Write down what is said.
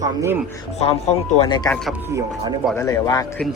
ความนิ่มความคล่องตัวในการขับขี่ของเขาเนี่ยบอกได้เลยว่าขึ้น